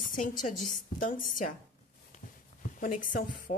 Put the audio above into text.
Sente a distância. Conexão forte.